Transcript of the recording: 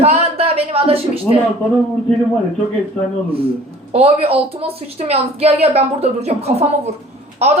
Kaan da benim adaşım işte. Ulan sana vursaydım var ya çok efsane olurdu. Abi altıma sıçtım yalnız. Gel gel, ben burada duracağım. Kafama vur. Adam.